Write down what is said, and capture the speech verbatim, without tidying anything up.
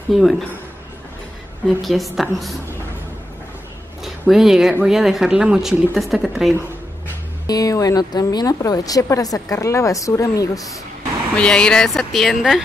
Y bueno, aquí estamos. Voy a llegar, voy a dejar la mochilita hasta que traigo. Y bueno, también aproveché para sacar la basura, amigos. Voy a ir a esa tienda.